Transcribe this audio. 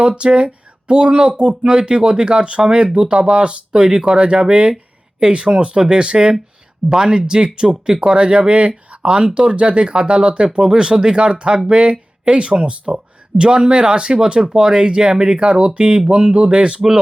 হচ্ছে পূর্ণ কূটনৈতিক অধিকার সমেত দূতাবাস তৈরি করা যাবে এই সমস্ত দেশে, বাণিজ্যিক চুক্তি করা যাবে, আন্তর্জাতিক আদালতে প্রবেশাধিকার থাকবে, এই সমস্ত। জন্মের 80 বছর পর এই যে আমেরিকার অতি বন্ধু দেশগুলো।